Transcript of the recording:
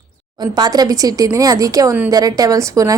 ಒಂದು ಪಾತ್ರೆ ಬಿಸಿಟ್ಟಿದ್ದೀನಿ. ಅದಕ್ಕೆ 1-2 ಟೇಬಲ್ ಸ್ಪೂನ್.